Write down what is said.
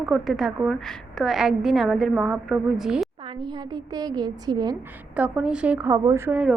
করতে থাকুন। তো একদিন আমাদের মহাপ্রভুজি পানিহাটিতে গেছিলেন, তখনই সেই খবর শুনে।